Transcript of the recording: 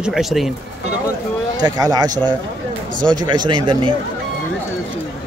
ب 20، تك على 10، زوج ب 20 ذني.